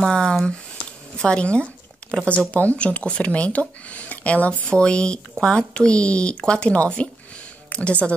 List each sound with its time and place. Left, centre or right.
0.0 s speech: centre